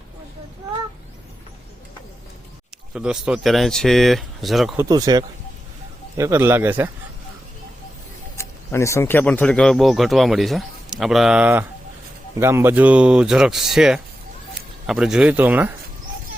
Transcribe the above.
તો દોસ્તો, અત્યારે અહીં છે ઝરખ હોતું છે, એક એક જ લાગે છે. આની સંખ્યા પણ થોડીક હવે બહુ ઘટવા મળી છે. આપણા ગામ બાજુ ઝરખ છે, આપણે જોઈએ તો હમણાં.